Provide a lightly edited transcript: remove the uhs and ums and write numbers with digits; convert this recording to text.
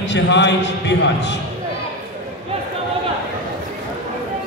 Čehajić, Bihać.